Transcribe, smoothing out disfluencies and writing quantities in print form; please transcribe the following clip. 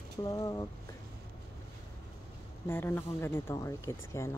Look. Meron akong ganitong orchids kaya lang.